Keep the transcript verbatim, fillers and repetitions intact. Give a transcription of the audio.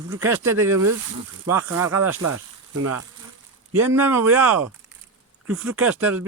Küflü kes dediğimiz, bakın arkadaşlar şuna. Yenme mi bu ya? Küflü kes deriz.